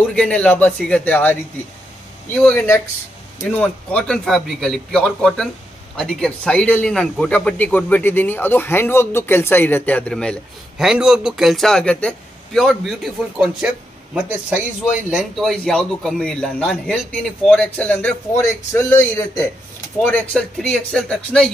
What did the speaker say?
ಅವ್ರಿಗೇನೆ ಲಾಭ ಸಿಗತ್ತೆ ಆ ರೀತಿ. ಇವಾಗ ನೆಕ್ಸ್ಟ್ ಇನ್ನು ಒಂದು ಕಾಟನ್ ಫ್ಯಾಬ್ರಿಕಲ್ಲಿ ಪ್ಯೂರ್ ಕಾಟನ್, ಅದಕ್ಕೆ ಸೈಡಲ್ಲಿ ನಾನು ಗೋಟಾಪಟ್ಟಿ ಕೊಟ್ಬಿಟ್ಟಿದ್ದೀನಿ. ಅದು ಹ್ಯಾಂಡ್ ವರ್ಕ್ದು ಕೆಲಸ ಇರುತ್ತೆ, ಅದ್ರ ಮೇಲೆ ಹ್ಯಾಂಡ್ ವರ್ಕ್ದು ಕೆಲಸ ಆಗುತ್ತೆ. Pure beautiful concept. ಮತ್ತು size wise length wise ಯಾವುದು ಕಮ್ಮಿ ಇಲ್ಲ. ನಾನು ಹೇಳ್ತೀನಿ 4XL ಅಂದರೆ 4XL ಇರುತ್ತೆ. 4XL 3XL ತಕ್ಷಣ.